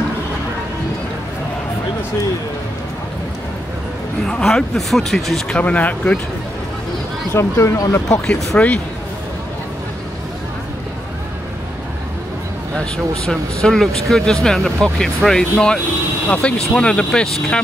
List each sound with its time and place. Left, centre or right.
4.3 s speech: centre
5.6 s speech: centre
7.3 s speech: left
8.5 s speech: centre
13.3 s speech: centre